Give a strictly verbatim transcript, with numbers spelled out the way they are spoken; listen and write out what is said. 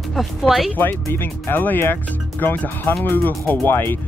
A flight? A flight leaving L A X, going to Honolulu, Hawaii.